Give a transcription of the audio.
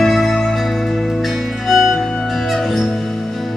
(no speech)